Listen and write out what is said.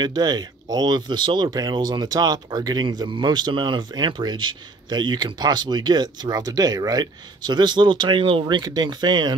Midday, all of the solar panels on the top are getting the most amount of amperage that you can possibly get throughout the day, right? So this little tiny little rink-a-dink fan.